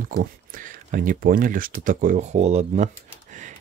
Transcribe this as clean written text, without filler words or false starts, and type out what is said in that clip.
Они поняли, что такое холодно.